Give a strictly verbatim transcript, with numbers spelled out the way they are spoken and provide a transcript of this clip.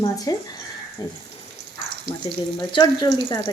মাছের, এই মাছের বেগুন ভাজা চট জলদি তাড়াতাড়ি।